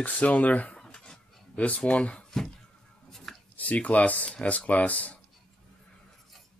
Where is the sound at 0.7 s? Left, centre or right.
Left.